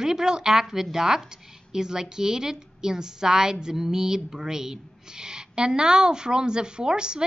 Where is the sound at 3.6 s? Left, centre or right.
Centre.